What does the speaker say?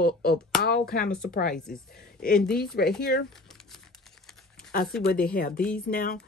Of all kind of surprises. And these right here, I see where they have these now.